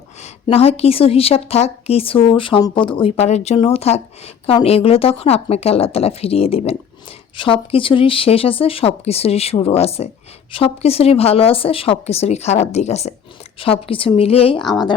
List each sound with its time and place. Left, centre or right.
0.2 s a woman's voice: left